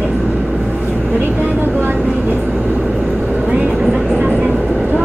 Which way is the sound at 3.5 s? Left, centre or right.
Right.